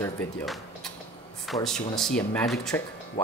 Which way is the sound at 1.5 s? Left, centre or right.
Left.